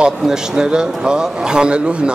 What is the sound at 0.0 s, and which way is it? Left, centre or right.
A man's voice, centre.